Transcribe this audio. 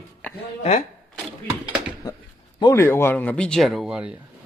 ဟမ်မဟုတ်လေဟိုကတော့ငပိချက်တော့ဟိုဟာတွေ။